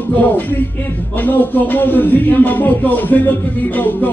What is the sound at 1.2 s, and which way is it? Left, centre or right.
Music, left.